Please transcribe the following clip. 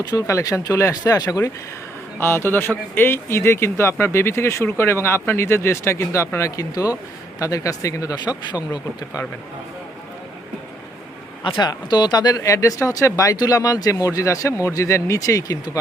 প্রচুর কালেকশন চলে আসছে আশা করি। তো দর্শক, এই ঈদে কিন্তু আপনার বেবি থেকে শুরু করে এবং আপনার নিজের ড্রেসটা কিন্তু আপনারা কিন্তু তাদের কাছ থেকে কিন্তু দর্শক সংগ্রহ করতে পারবেন। আচ্ছা, তো তাদের অ্যাড্রেসটা হচ্ছে বাইতুল আমাল যে মসজিদ আছে, মসজিদের নিচেই কিন্তু।